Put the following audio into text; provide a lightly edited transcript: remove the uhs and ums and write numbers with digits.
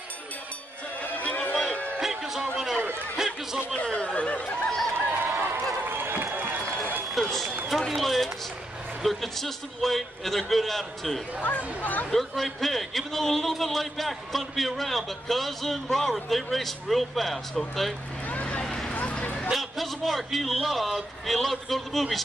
Pink is our winner. Pink is the winner. Their sturdy legs, their consistent weight, and their good attitude. They're a great pig, even though they're a little bit laid back and fun to be around, but Cousin Robert, they race real fast, don't they? Now, Cousin Mark, he loved to go to the movies.